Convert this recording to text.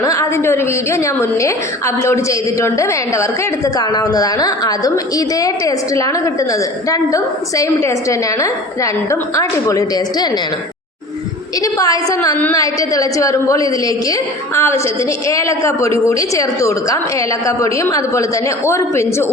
അതിന്റെ ഒരു വീഡിയോ ഞാൻ മുന്നേ അപ്ലോഡ് ചെയ്തിട്ടുണ്ട്, വേണ്ടവർക്ക് എടുത്ത് കാണാവുന്നതാണ്. അതും ഇതേ ടേസ്റ്റിലാണ് കിട്ടുന്നത്. രണ്ടും സെയിം ടേസ്റ്റ് തന്നെയാണ്, രണ്ടും അടിപൊളി ടേസ്റ്റ് തന്നെയാണ്. ഇനി പായസം നന്നായിട്ട് തിളച്ച് വരുമ്പോൾ ഇതിലേക്ക് ആവശ്യത്തിന് ഏലക്കാപ്പൊടി കൂടി ചേർത്ത് കൊടുക്കാം. ഏലക്കാപ്പൊടിയും അതുപോലെ തന്നെ ഒരു പിഞ്ച്.